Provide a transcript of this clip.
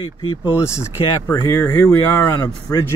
Hey people, this is Capper here. Here we are on a